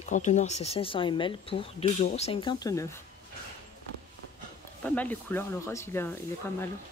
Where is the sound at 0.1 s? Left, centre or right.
Left.